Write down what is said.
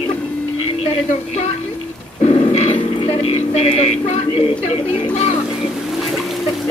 That is a rotten, filthy law.